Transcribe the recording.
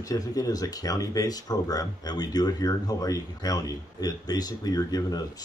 Certificate is a county-based program, and we do it here in Hawaii County. It basically, you're given a